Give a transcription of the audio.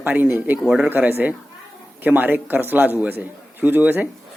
વેપારીને એક ઓર્ડર કરે છે કે મારે કરસલા જુએ છે. શું જુએ છે?